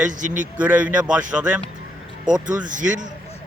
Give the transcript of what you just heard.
Müezzinlik görevine başladım. 30 yıl.